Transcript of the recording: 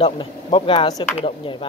Động này, bóp ga sẽ tự động nhảy vào.